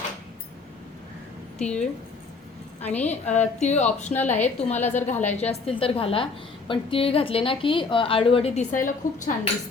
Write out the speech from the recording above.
तीळ आणि तीळ ऑप्शनल आहे, तुम्हाला जर घालायचे असतील तर घाला, पण तीळ घातले ना की आळूवडी दिसायला खूप छान दिसते.